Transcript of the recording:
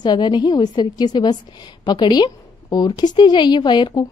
ज़्यादा नहीं, और इस तरीके से बस पकड़िए और खींचते जाइए वायर को।